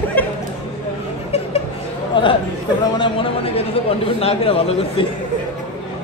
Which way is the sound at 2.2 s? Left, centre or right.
Centre.